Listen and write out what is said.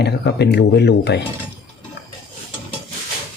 นะครับก็เป็นรูเป็นรูไป